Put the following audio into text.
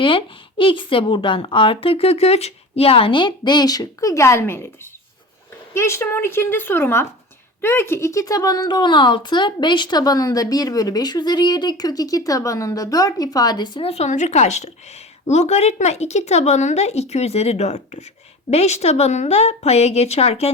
X de buradan artı kök 3, yani D şıkkı gelmelidir. Geçtim 12. soruma. Diyor ki 2 tabanında 16, 5 tabanında 1 bölü 5 üzeri 7, kök 2 tabanında 4 ifadesinin sonucu kaçtır? Logaritma 2 tabanında 2 üzeri 4'tür. 5 tabanında paya geçerken